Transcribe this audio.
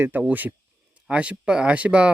일단 50. 아시바.